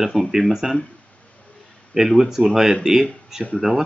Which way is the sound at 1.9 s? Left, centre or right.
Centre.